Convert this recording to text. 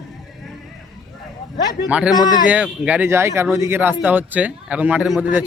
মাঠের মধ্যে দিয়ে গাড়ি যায়, কারণ ওইদিকে রাস্তা হচ্ছে, এখন মাঠের মধ্যে দিয়ে।